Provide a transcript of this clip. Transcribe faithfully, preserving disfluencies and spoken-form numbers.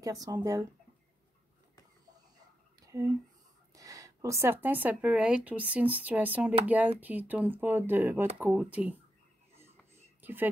Qu'elles sont belles. Okay. Pour certains, ça peut être aussi une situation légale qui ne tourne pas de votre côté, qui fait